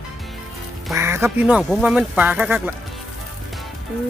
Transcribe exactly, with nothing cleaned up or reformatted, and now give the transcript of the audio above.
ปลาครับพี่น้องผมว่ามันปลาคักๆละ